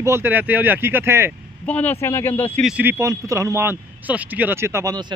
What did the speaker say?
बोलते रहते हैं। और ये हकीकत है, वानर सेना के अंदर श्री श्री पवन पुत्र हनुमान सृष्टि के रचयिता वानर सेना।